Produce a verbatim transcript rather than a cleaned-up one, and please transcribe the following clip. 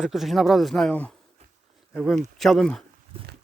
Którzy się naprawdę znają. Jakbym chciałbym.